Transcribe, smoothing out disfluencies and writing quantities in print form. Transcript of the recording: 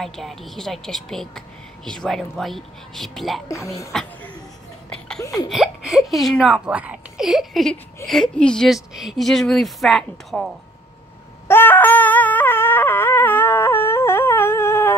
Daddy. He's like this big. He's red and white. He's black. I mean, he's not black. He's just really fat and tall.